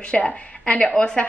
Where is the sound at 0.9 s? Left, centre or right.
Centre.